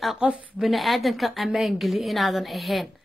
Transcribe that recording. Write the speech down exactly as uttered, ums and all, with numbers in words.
Qof bini-aadanka ammaan geliya inaadan ahayn.